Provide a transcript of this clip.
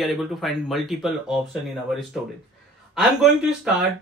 Are able to find multiple options in our storage. I'm going to start.